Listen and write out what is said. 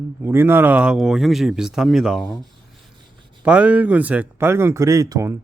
우리나라하고 형식이 비슷합니다. 밝은색, 밝은 그레이톤.